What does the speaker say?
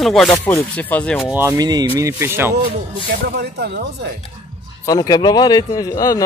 No guarda-folha pra você fazer uma mini peixão. Ô, não quebra a vareta não, Zé. Só não quebra a vareta, né? Ah, não.